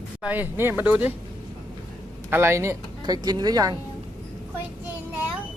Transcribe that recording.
อะไรนี่มาดูดิ อะไรนี่เคยกินหรือยัง เคยกินแล้ว